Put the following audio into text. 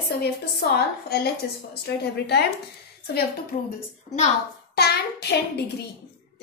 So we have to solve LHS first, right? Every time. So we have to prove this. Now tan 10 degree.